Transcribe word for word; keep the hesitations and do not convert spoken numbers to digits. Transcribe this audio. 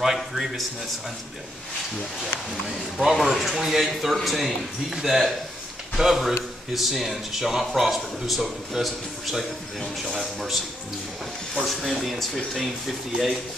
Write grievousness unto them. Yeah. Amen. Proverbs twenty-eight thirteen. He that covereth his sins shall not prosper, but whoso confesseth and forsaketh them shall have mercy. First Corinthians fifteen fifty-eight.